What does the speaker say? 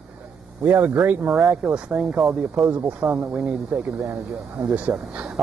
We have a great miraculous thing called the opposable thumb that we need to take advantage of. I'm just joking.